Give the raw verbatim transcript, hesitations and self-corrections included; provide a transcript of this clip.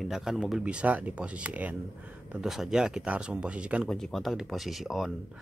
Memindahkan mobil bisa di posisi N. Tentu saja kita harus memposisikan kunci kontak di posisi on.